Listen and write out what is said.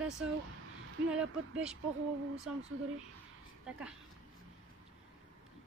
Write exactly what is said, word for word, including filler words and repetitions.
Сал. Миналия път беше по-хубаво, само се удари. Така.